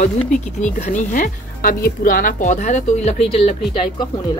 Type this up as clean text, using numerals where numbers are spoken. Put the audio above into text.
बावजूद भी कितनी घनी है। अब ये पुराना पौधा है तो लकड़ी लकड़ी टाइप का होने लगा।